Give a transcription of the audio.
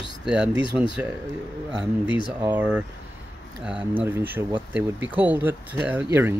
These ones, these are, I'm not even sure what they would be called, but earrings.